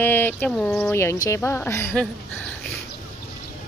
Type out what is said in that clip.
Cho mù giận chơi bó.